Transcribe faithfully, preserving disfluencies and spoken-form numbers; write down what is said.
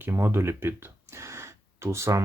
Модулі під ту саму.